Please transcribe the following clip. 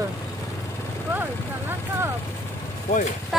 Woi, salah kau. Woi.